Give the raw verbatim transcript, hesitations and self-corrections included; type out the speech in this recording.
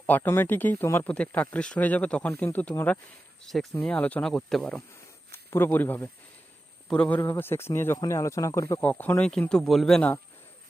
অটোমেটিকই তোমার প্রতি একটা আকৃষ্ট হয়ে যাবে। তখন কিন্তু তোমরা সেক্স নিয়ে আলোচনা করতে পারো পুরোপুরিভাবে। পুরোপুরিভাবে সেক্স নিয়ে যখনই আলোচনা করবে, কখনোই কিন্তু বলবে না।